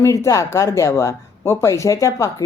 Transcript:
पिरॅमिडचा आकार द्यावा व पैशाच्या पाकिट.